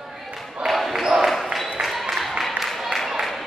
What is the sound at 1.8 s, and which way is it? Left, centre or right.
Music, centre.